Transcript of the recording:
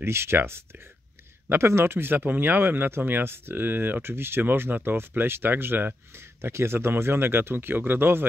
liściastych. Na pewno o czymś zapomniałem, natomiast oczywiście można to wpleść także takie zadomowione gatunki ogrodowe.